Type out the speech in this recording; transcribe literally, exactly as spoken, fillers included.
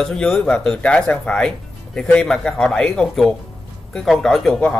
Xuống dưới và từ trái sang phải. Thì khi mà họ đẩy con chuột, cái con trỏ chuột của họ.